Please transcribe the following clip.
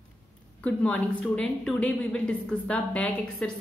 Good morning student. Today we will discuss the back exercise.